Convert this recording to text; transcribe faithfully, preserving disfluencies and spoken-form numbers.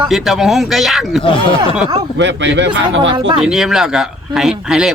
กินตำบักหุ่งไก่ย่าง แวะไปแวะมามาฮอดปุ๊บ กินอิ่มแล้วก็ให้ให้เลข